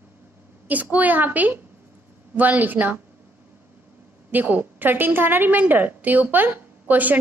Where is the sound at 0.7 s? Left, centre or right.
Centre.